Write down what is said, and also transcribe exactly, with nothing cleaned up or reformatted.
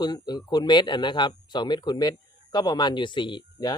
คูณคูณเมตรนะครับสองเมตรคูณเมตร ก็ประมาณอยู่สี่เดี๋ยว